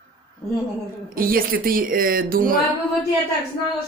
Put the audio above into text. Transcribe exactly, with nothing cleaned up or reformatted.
Ну, И если ты э, думаешь... Ну, а вот я так знала,